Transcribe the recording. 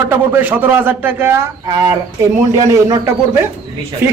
নটটা পড়বে 17,000 টাকা, আর এই মুন্ডিয়ান এই নটটা পড়বে।